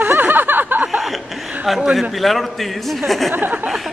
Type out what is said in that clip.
Antes de Pilar Ortiz.